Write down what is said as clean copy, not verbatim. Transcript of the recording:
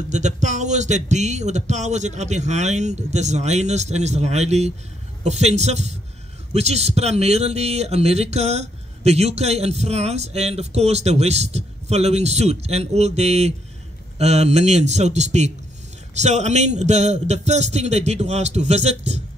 The powers that be, or the powers that are behind the Zionist and Israeli offensive, which is primarily America, the UK and France, and of course the West following suit, and all their minions, so to speak. So, I mean, the first thing they did was to visit.